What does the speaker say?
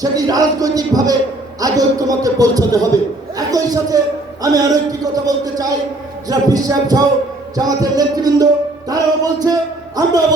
সেটি রাজনৈতিকভাবে আগে ঐক্যমত্যে পৌঁছাতে হবে। একই সাথে আমি আরো একটি কথা বলতে চাই, যেটা পীর সাহেব সহ জামাতের নেতৃবৃন্দ তারাও বলছে, আমরাও।